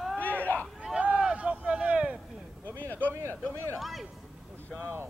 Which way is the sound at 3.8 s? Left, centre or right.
Centre.